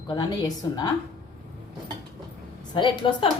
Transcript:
ఒకదాన్ని చేస్తున్నా. సరే, ఎట్లా వస్తారు.